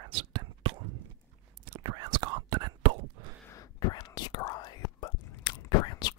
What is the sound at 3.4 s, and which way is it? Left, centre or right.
Whispering, left.